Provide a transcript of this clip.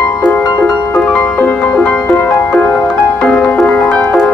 (no speech)